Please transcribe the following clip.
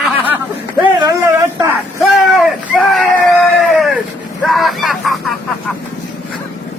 ஏய், நல்ல வேட்டை. ஏய், ஏய்.